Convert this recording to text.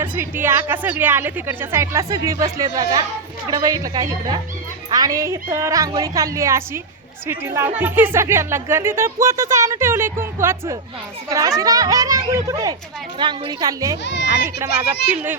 स्वीटी, आका सगळे आले. तिकडच्या साईडला सगळी बसलेत बघा. इकडं बघितलं का इकडं? आणि इथं रांगोळी काढली आहे अशी. स्वीटी लावते सगळ्यांना गंधी तर पोतच आणून ठेवलंय कुंकवाचं. इकडं अशी रांगोळी कुठे आहे? रांगोळी काढली आहे. आणि इकडं माझा पिल्लू.